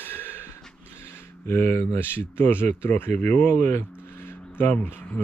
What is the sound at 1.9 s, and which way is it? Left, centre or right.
Speech, left.